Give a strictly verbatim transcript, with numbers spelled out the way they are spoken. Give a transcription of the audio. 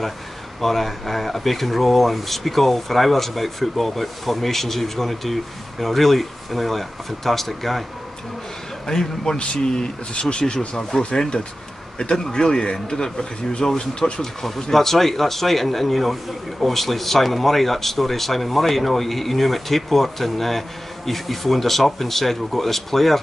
A, or a, a bacon roll, and speak all for hours about football, about formations he was going to do. You know, really, you know, a fantastic guy. And even once he, his association with Arbroath ended, it didn't really end, did it? Because he was always in touch with the club, wasn't he? That's right, that's right. And, and you know, obviously Simon Murray, that story of Simon Murray, you know, he, he knew him at Tayport, and uh, he, he phoned us up and said, we've got this player.